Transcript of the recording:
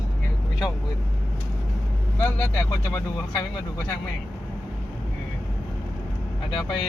ไงกูช่องกู แล้วแต่คนจะมาดูใครไม่มาดูก็ช่างแม่ง เออ เดี๋ยวไป